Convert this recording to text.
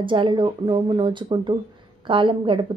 రాజ్యాలలో నోము నోచుకుంటూ కాలం గడుపుతూ.